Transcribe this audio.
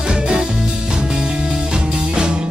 (no speech)